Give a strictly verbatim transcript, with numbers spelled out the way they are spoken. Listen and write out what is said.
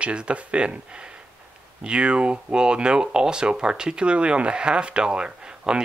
Is the fin. You will note also, particularly on the half dollar, on the